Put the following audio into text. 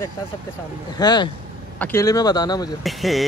सकता सबके सामने। हैं अकेले में बताना मुझे।